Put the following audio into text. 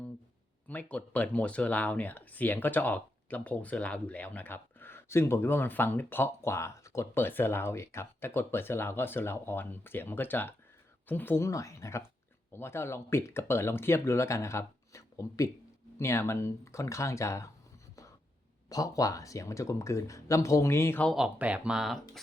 ไม่กดเปิดโหมด surround เนี่ยเสียงก็จะออกลำโพง surround อยู่แล้วนะครับ ซึ่งผมคิดว่ามันฟังเพราะกว่ากดเปิด surround อีกครับแต่กดเปิด surround ก็ surround on เสียงมันก็จะ ฟุ้งๆหน่อยนะครับ ผมว่าถ้าลองปิดกับเปิดลองเทียบดูแล้วกันนะครับ ผมปิดเนี่ยมันค่อนข้างจะ เพราะกว่าเสียงมันจะกลมกลืนลำโพงนี้เขาออกแบบมา